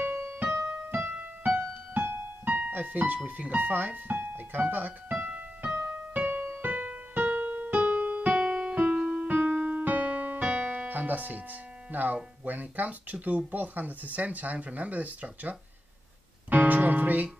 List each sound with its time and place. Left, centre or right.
0.0 s keyboard: right
0.5 s keyboard: right
0.9 s music: right
1.6 s music: right
2.4 s music: right
3.3 s speech: right
4.2 s piano: right
5.9 s keyboard: right
7.8 s keyboard: right
11.9 s speech: right
16.4 s music: right